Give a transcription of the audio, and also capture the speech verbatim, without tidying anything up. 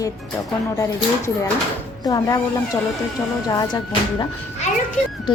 তখন ওটা রেডি হয়ে চলে গেল। তো আমরা বললাম চলো তো চলো যাওয়া যাক বন্ধুরা। তো।